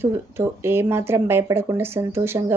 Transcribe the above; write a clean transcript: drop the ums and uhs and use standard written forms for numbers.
ఏమాత్రం భయపడకుండా సంతోషంగా.